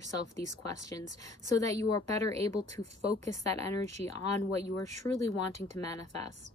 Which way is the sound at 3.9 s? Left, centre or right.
Right.